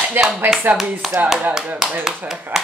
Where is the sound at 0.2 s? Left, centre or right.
Right.